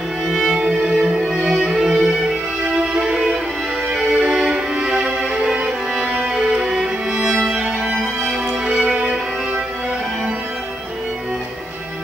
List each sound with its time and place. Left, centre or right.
0.3 s music: centre